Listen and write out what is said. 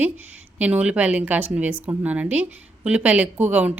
నేను ఉల్లిపాయలు ఇంకాసిన వేసుకుంటున్నానండి. ఉల్లిపాయలు ఎక్కువగా ఉంటే.